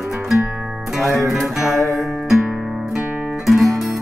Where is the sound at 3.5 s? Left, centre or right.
Centre.